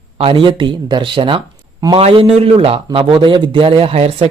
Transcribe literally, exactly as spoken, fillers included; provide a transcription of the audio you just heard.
അനിയത്തി ദർശന. മായന്നൂരിലുള്ള നവോദയ വിദ്യാലയ ഹയർ.